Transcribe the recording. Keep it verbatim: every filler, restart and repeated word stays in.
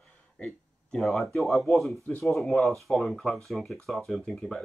It, you know, I I wasn't. This wasn't one I was following closely on Kickstarter and thinking about.